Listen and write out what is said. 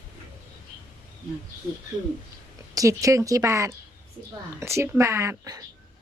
ขีดครึ่ง ขีดครึ่งกี่บาท 10 บาท 10 บาท